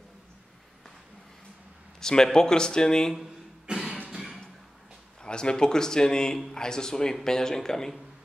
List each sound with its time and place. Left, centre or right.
2.0 s speech: centre
3.6 s music: centre
5.2 s speech: left